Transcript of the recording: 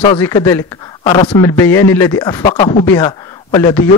كذلك الرسم البياني الذي أرفقه بها والذي.